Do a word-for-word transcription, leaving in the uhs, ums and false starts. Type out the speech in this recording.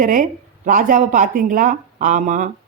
ராஜாவை பார்த்தீங்களா? ஆமாம்.